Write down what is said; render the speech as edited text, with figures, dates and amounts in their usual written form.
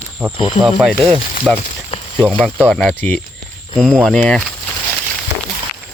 ขอโทษขออภัยเด้อบางช่วงบางตอนอาจสิมั่วๆเนี่ย